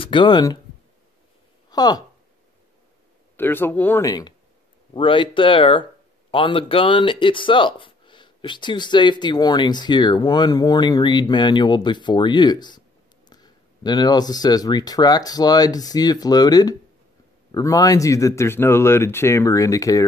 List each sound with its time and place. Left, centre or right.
0.0 s speech: centre
1.7 s speech: centre
3.3 s speech: centre